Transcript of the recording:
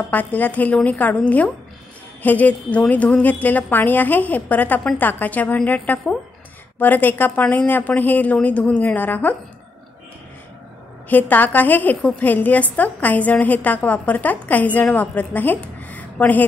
पातेल्यात हे लोणी काढून घेऊ. हे जे लोणी धुवून घेतलेलं पाणी आहे हे परत आपण ताकाच्या भांड्यात टाकू. परत एका पाण्याने आपण हे लोणी धुवून घेणार आहोत. हे ताक आहे, हे खूप हेल्दी असतं. काही जण हे ताक वापरतात, काही जण वापरत नाहीत, पण हे